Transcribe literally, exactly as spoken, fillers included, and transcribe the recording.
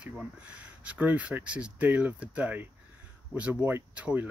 You want. Screwfix's deal of the day was a white toilet.